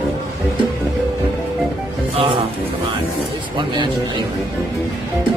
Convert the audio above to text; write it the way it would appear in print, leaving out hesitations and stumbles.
Ah, come on. At least one match anyway.